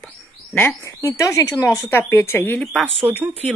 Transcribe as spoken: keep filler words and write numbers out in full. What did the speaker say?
Né? Então, gente, o nosso tapete aí, ele passou de um quilo.